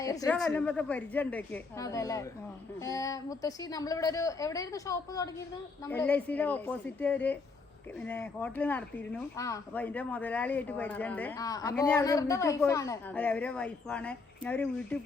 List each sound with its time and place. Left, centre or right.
0.0 s a woman's voice: centre